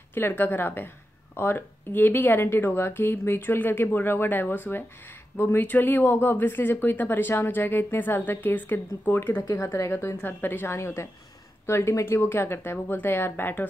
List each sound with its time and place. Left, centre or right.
0.1 s speech: left
9.4 s speech: left
9.8 s a woman's voice: left